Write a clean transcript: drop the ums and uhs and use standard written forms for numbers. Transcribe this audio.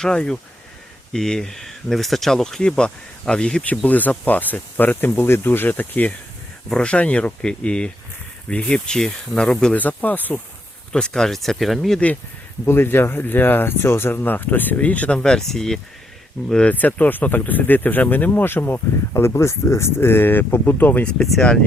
І не вистачало хліба, а в Єгипті були запаси. Перед тим були дуже такі врожайні роки, і в Єгипті наробили запасу. Хтось каже, це піраміди були для цього зерна, хтось інші там версії. Це точно так дослідити вже ми не можемо, але були побудовані спеціальні.